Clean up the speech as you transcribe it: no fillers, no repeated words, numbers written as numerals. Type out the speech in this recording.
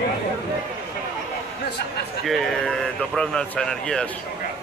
Και το πρόβλημα της ανεργίας.